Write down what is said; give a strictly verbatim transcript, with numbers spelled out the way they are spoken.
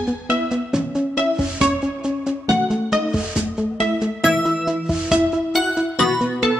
(no speech)